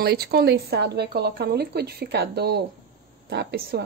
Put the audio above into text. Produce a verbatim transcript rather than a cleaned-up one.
Leite condensado, vai colocar no liquidificador, tá, pessoal?